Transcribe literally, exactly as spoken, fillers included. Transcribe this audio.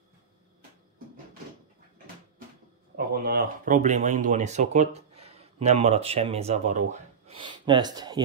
Ahonnan a probléma indulni szokott, nem maradt semmi zavaró. Ezt.